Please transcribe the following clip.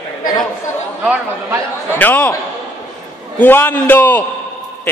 No. Cuando.